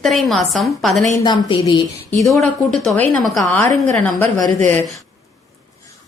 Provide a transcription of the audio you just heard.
சித்திரை மாசம் 15ஆம் தேதி. இதோட கூட்டுத்தொகை நமக்கு 6ங்கிற நம்பர் வருது.